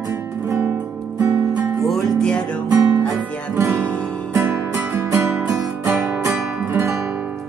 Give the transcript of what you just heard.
Voltearon hacia mí.